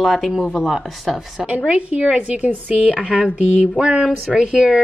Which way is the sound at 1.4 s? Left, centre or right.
Right.